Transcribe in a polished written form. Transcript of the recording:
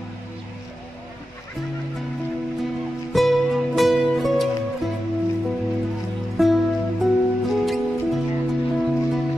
(no speech)